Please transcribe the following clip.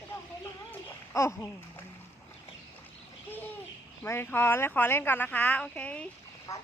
โอ้โห ไม่ขอเลยขอเล่นก่อนนะคะ โอเค